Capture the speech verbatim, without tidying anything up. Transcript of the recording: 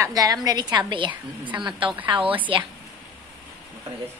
Garam dari cabe ya, Mm-mm. sama saus ya. Makan ya guys.